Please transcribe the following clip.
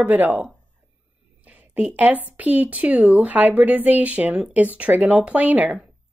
Orbital. The sp2 hybridization is trigonal planar.